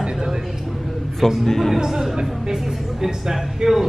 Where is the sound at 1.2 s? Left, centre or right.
Centre.